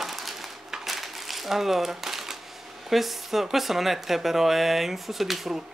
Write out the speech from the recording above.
Allora, questo non è tè però, è infuso di frutta.